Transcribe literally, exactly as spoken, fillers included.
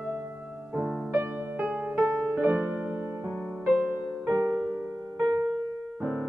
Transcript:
(no speech)